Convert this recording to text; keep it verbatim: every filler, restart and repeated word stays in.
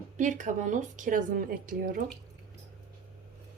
Bir kavanoz kirazımı ekliyorum.